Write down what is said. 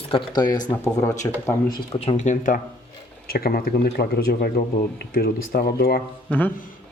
Tutaj jest na powrocie, to tam już jest pociągnięta. Czekam na tego nypla grodziowego, bo dopiero dostawa była.